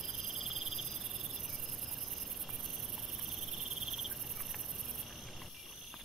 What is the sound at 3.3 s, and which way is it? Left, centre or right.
Cricket, centre.